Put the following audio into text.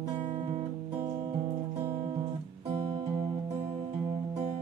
(no speech)